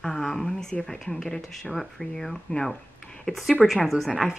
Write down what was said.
Let me see if I can get it to show up for you. No, it's super translucent. I